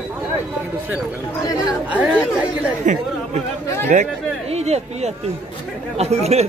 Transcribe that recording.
देख। ई जे पियती।